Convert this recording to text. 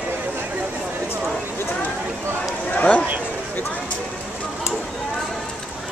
Huh?